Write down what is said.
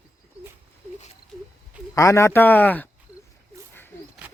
आणि आता.